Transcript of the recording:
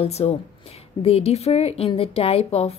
Also. They differ in the type of